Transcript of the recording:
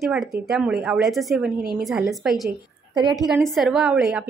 वाढते, त्यामुळे आवळ्याचं सेवन हे नेहमी झालंच पाहिजे. तर या ठिकाणी सर्व आवळे.